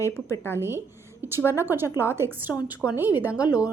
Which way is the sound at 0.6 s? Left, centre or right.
Centre.